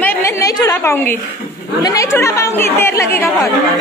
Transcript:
मैं नहीं छुड़ा पाऊंगी, मैं नहीं छुड़ा पाऊंगी, देर लगेगा बहुत।